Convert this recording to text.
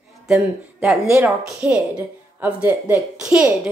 That little kid of the kid.